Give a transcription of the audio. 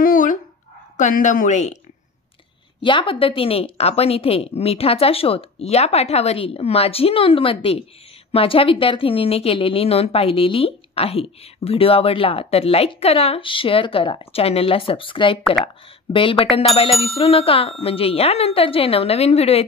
मूळ कंदमुळे. या पद्धतीने आपण इथे मिठाचा शोध या पाठावरील माझी नोंदमध्ये माझ्या विद्यार्थिनीने केलेली नोंद पाहिलेली आहे. व्हिडिओ आवडला तर लाईक करा, शेअर करा, चॅनलला सबस्क्राईब करा, बेल बटन दाबायला विसरू नका, म्हणजे यानंतर जे नवनवीन व्हिडिओ.